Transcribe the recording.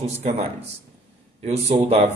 Canais. Eu sou o Davi.